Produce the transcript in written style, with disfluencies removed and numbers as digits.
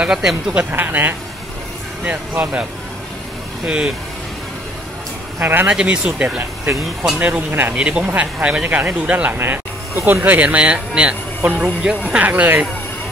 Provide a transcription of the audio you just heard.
แล้วก็เต็มทุกกระทะนะฮะ เนี่ยทอดแบบ คือ ทางร้านน่าจะมีสูตรเด็ดแหละถึงคนได้รุมขนาดนี้เดี๋ยวผมถ่ายบรรยากาศให้ดูด้านหลังนะฮะทุกคนเคยเห็นไหมฮะเนี่ยคนรุมเยอะมากเลย